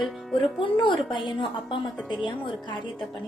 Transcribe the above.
ஒரு பொண்ணு ஒரு பையனும் அப்பா அம்மாக்கு தெரியாம ஒரு காரியத்தை பண்ணி.